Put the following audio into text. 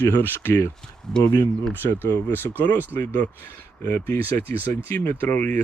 Горшки, бо він взагалі високорослий до 50 сантиметрів.